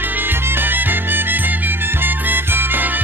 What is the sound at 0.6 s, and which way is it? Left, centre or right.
Music, right.